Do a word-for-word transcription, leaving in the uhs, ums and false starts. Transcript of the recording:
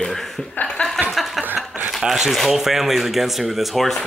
Ashley's whole family is against me with this horse.